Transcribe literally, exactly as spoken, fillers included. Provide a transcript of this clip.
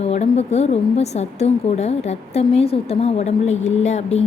உடம்புக்கு ரொம்ப சத்தும் கூட, ரத்தமே சுத்தமாக உடம்புல இல்லை அப்படிங்க.